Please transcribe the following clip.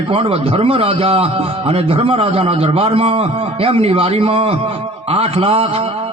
પાંડવ ધર્મરાજા અને ધર્મરાજાના દરબારમાં એમની વારીમાં 8 લાખ.